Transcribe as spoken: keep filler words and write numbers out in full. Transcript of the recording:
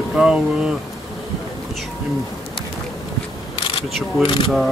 Prav, pač in pričakujem, da.